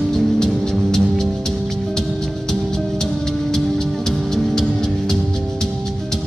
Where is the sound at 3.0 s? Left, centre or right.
Centre.